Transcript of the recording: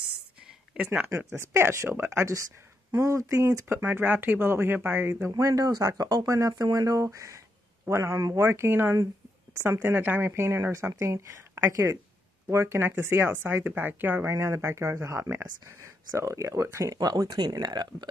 It's not nothing special, but I just moved things, put my draft table over here by the window so I could open up the window when I'm working on something, a diamond painting or something. I could work and I could see outside the backyard. Right now, the backyard is a hot mess. So yeah, we're cleaning that up.